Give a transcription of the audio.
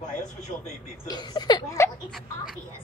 By us, which all made me thirst. Well, it's obvious.